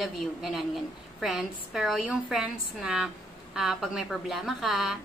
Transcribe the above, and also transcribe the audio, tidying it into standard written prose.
Love you, ganon, gan. Friends. Pero yung friends na pag may problema ka,